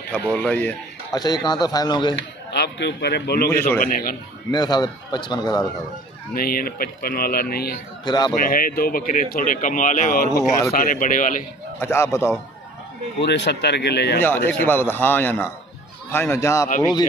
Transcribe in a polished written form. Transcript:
अच्छा बोल रही है। अच्छा ये कहाँ तक फाइनल होंगे? आपके ऊपर है, बोलोगे तो बनेगा। मेरे हिसाब से 55 के हिसाब। नहीं है ना, 55 वाला नहीं है। फिर आप बताओ। है दो बकरे थोड़े कम वाले और बकरे सारे बड़े वाले। अच्छा आप बताओ। पूरे 70 के ले जाओ। एक ही बात बताओ, हाँ या ना, फाइनल जहाँ आप रोज।